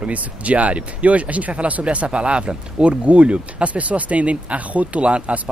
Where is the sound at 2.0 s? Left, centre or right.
Right.